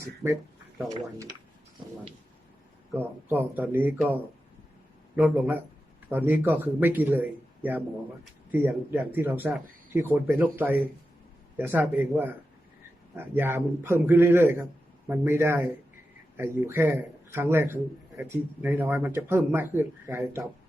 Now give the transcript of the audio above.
10 เม็ดต่อวันต่อวัน ก็ตอนนี้ก็ ลดลงแล้ว ตอนนี้ก็คือไม่กินเลย ยาหมอที่อย่างที่เราทราบที่คนเป็นโรคไต จะทราบเองว่า ยามันเพิ่มขึ้นเรื่อยๆครับ มันไม่ได้ อยู่แค่ครั้งแรกครั้งที่น้อยๆมันจะเพิ่มมากขึ้นกายตับ